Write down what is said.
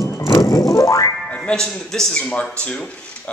I've mentioned that this is a Mark II.